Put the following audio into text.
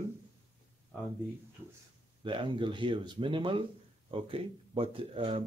And the tooth. The angle here is minimal, okay, but